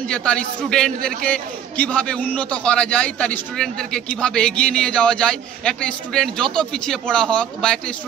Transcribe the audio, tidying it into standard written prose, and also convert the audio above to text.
যে তার স্টুডেন্টদেরকে কিভাবে উন্নত করা যায়, তার স্টুডেন্টদেরকে কিভাবে এগিয়ে নিয়ে যাওয়া যায়। একটা স্টুডেন্ট যত পিছিয়ে পড়া হোক বা একটা